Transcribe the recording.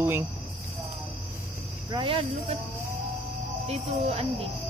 Doing? Brian, look at Tito Andy.